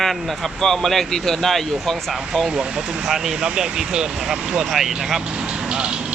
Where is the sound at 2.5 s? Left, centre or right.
Centre.